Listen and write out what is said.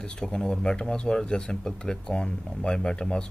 This token over MetaMask wallet, just simple click on my MetaMask.